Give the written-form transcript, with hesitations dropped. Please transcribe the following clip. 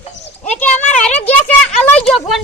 એ કે અમારે હારે ગયા છે, આ લઈ ગયો ફોન.